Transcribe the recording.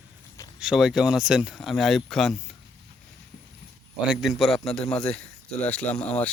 সবাই কেমন আছেন? আমি আইয়ুব খান। অনেকদিন পর আপনাদের মাঝে চলে আসলাম আমার।